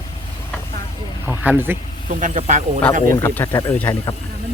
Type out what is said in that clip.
ปากโอ่ง เอาหันสิ ตรงกันกับปากโอ่ง ปากโอ่งครับชัดๆเออใช่นี่ครับ มัน